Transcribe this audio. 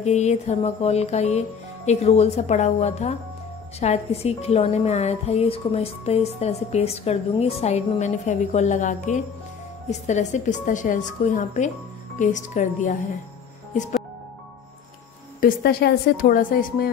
ये थर्माकोल का ये एक रोल सा पड़ा हुआ था, शायद किसी खिलौने में आया था ये। इसको मैं इस पर इस तरह से पेस्ट कर दूंगी। साइड में मैंने फेविकॉल लगा के इस तरह से पिस्ता शेल्स को यहाँ पे पेस्ट कर दिया है। इस पर पिस्ता शेल से थोड़ा सा इसमें